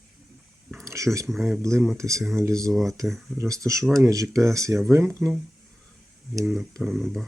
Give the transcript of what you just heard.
Щось має блимати, сигналізувати. Розташування GPS я вимкнув. Він, напевно, багато.